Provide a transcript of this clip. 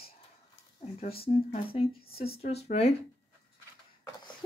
Anderson, I think, sisters, right?